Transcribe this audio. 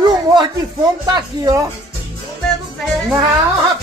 E o morto de fome tá aqui, ó. Não, rapaz.